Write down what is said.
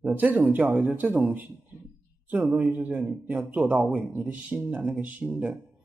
这种教育就这种东西，就是你要做到位，你的心呢，那个心的。